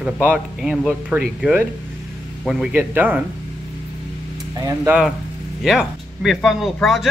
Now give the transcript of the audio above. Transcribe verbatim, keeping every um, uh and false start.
For the buck and look pretty good when we get done. And uh, yeah, it'll be a fun little project.